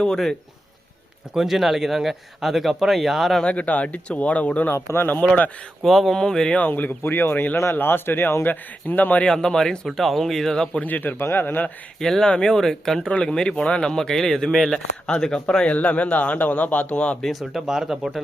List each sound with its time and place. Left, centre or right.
1.3 s speech: centre
3.4 s a man's voice: left
4.7 s speech: left
5.8 s speech: centre
6.6 s speech: left
9.2 s speech: centre
10.8 s speech: left
11.2 s speech: left
11.9 s speech: centre; by 13.9 s left
13.9 s speech: centre
15.6 s a man's voice: left
17.5 s speech: centre